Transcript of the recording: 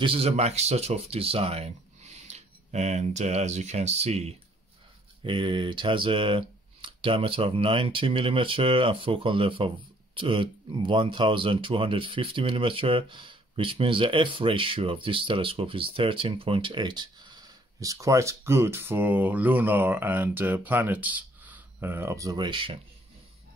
This is a Maksutov design, and as you can see, it has a diameter of 90 millimeter and focal length of 1250 millimeter, which means the F ratio of this telescope is 13.8. It's quite good for lunar and planet observation.